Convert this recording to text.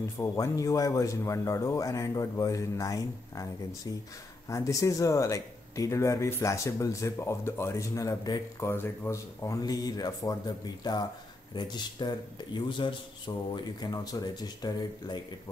For One UI version 1.0 and Android version 9, and you can see, and this is a like TWRP flashable zip of the original update, because it was only for the beta registered users, so you can also register it like it.